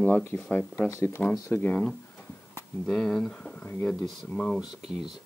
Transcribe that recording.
Lock, if I press it once again, then I get this MouseKeys.